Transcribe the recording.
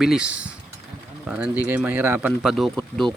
Bilis. Para hindi kayo mahirapan padukot-dukot.